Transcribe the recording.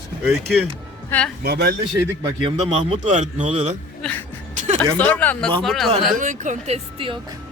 Öykü. Heh. Mabel'de şeydik bak, yanımda Mahmut vardı. Ne oluyor lan? Yanımda Sonra anlat, sonra Mahmut vardı. Anlat. Adamın kontesti yok.